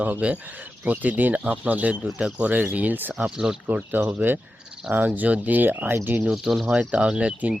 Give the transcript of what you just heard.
হবে। প্রতিদিন আপনাদের দুটা করে রিলস আপলোড করতে হবে। যদি আইডি নতুন হয় তাহলে 3।